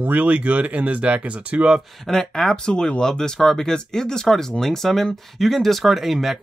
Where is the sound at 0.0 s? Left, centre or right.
Right.